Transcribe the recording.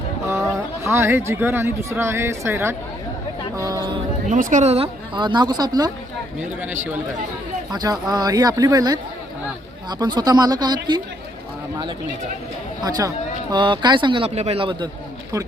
हा आहे जिगर आणि दुसरा आहे सैराट. नमस्कार दादा, नाव कसं आपलं? मीर गणेश शिवलकर. अच्छा, ही आपली बैल आहेत? आपण स्वतः मालक आहात की? मालक नाही. अच्छा, काय सांगाल आपल्या बैलाबद्दल थोडक्यात?